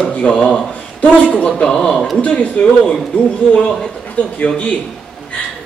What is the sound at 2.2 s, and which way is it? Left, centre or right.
Speech, left.